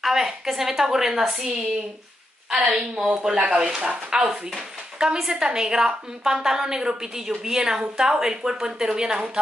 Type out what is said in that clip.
A ver, ¿qué se me está ocurriendo así ahora mismo por la cabeza? Outfit. Camiseta negra, pantalón negro pitillo bien ajustado, el cuerpo entero bien ajustado.